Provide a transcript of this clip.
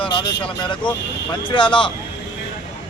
ఆదేశాల మేరకు మంచిర్యాల.